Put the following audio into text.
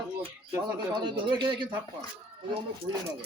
ধরে গিয়ে থাকবা।